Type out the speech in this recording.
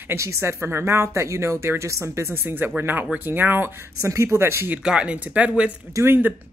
And she said from her mouth that, you know, there were just some business things that were not working out, some people that she had gotten into bed with, doing the